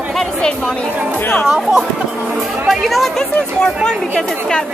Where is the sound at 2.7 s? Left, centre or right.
Centre.